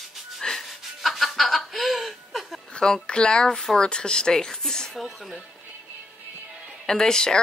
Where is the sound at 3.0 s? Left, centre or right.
Centre.